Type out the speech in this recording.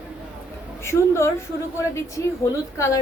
সুন্দর শুরু করে দিচ্ছি হলুদ কালার।